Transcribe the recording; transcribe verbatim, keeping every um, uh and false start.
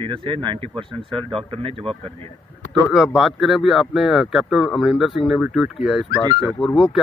Serious है, ninety percent sir doctor ने जवाब कर दिया है। तो बात करें, अभी आपने कैप्टन अमरिंदर सिंह ने भी ट्वीट किया इस बात के ऊपर, वो क्या?